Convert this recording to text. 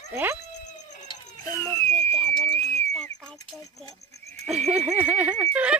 Eh?